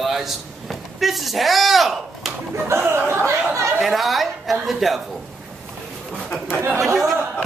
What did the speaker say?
Realized, this is hell! And I am the devil. But you can